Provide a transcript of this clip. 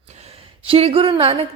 Shri Guru Nanak.